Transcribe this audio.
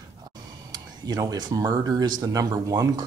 You know, if murder is the number one